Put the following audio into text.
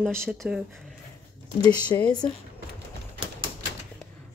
On achète des chaises.